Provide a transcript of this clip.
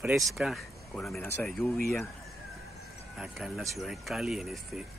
Fresca, con amenaza de lluvia, acá en la ciudad de Cali, en este